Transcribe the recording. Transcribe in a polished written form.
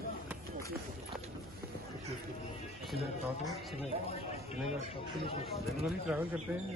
Regularly travel करते हैं।